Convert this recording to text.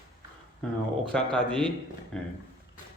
옥상까지.